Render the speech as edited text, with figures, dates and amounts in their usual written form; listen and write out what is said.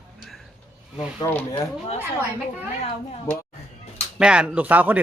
น้องเก้าเมีย อร่อยไหมคะ แม่ลูกสาวคนที่